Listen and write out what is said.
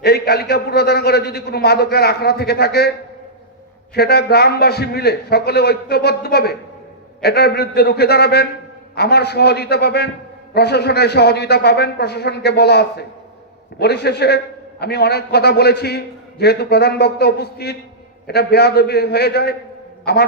এই কালিকাপুর রাধানগরে যদি কোনো মাদকের আখড়া থেকে থাকে, সেটা গ্রামবাসী মিলে সকলে ঐক্যবদ্ধভাবে এটার বিরুদ্ধে রুখে দাঁড়াবেন, আমার সহযোগিতা পাবেন, প্রশাসনের সহযোগিতা পাবেন, প্রশাসনকে বলা আছে। পরিশেষে আমি অনেক কথা বলেছি, যেহেতু প্রধান বক্তা উপস্থিত, এটা বেয়াদবি হয়ে যায়। আমার।